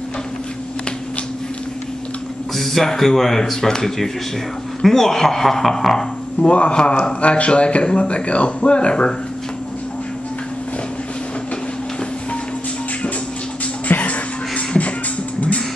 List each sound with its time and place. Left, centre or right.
2.5 s speech: centre
6.4 s speech: left
13.8 s music: left